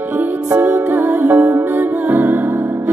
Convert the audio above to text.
いつか夢は。